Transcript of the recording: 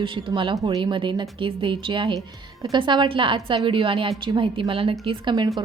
दिवशी तुम्हाला होळीमध्ये नक्कीच द्यायची आहे. तर कसा वाटला आजचा व्हिडिओ आणि आजची माहिती मला नक्कीच कमेंट करून.